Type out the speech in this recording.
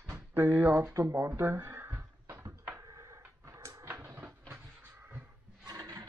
Day after Monday.